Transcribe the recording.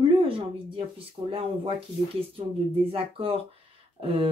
J'ai envie de dire, puisqu'on là, on voit qu'il est question de désaccord.